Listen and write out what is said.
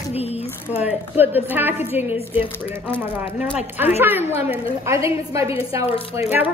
These, but the packaging is different. Oh my god, and they're like tiny. I'm trying lemon. I think this might be the sourest flavor. Yeah, we're